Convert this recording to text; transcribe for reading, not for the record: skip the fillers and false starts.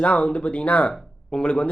தான் வந்து பார்த்தீங்கன்னா உங்களுக்கு வந்து.